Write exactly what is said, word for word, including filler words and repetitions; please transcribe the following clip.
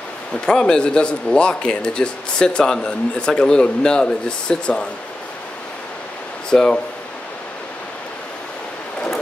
The problem is it doesn't lock in, it just sits on the, it's like a little nub, it just sits on. So.